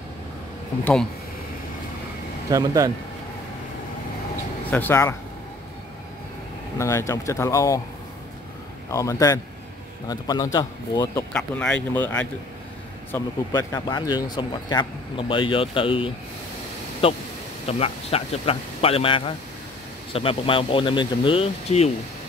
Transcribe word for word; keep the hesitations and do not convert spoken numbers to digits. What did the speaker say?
ធំធំច្រើនមែនតើសេះសាលហ្នឹងហើយចង់ចិត្តថាល្អល្អមែនតើហ្នឹងហើយតែប៉ុណ្្នឹងចុះព្រោះទុកកាប់ខ្លួនឯងមើលអាចសុំលោកគ្រូពេទ្យកាប់បានយើងសុំគាត់កាប់ដើម្បីយកទៅទុកចម្លាក់សាក់ជាប្រាក់បរិមាខ្លះសម្រាប់ពុកម៉ែបងប្អូនដែលមានជំងឺជាវ។